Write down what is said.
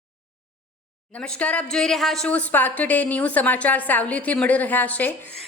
નમસ્કાર, આપ જોઈ રહ્યા છો spark today news. સમાચાર સાવલીથી મળી રહ્યા છે.